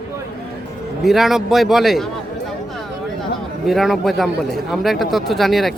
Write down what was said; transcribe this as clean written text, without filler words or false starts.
92 বলে, 92 দাম বলে। আমরা একটা তথ্য জানিয়ে রাখি।